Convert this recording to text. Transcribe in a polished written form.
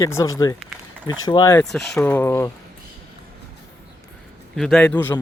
Як завжди. Відчувається, що людей дуже